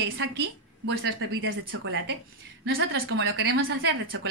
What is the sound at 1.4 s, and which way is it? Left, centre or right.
Speech, right.